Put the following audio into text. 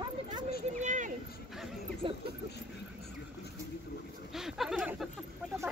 Amin din yan.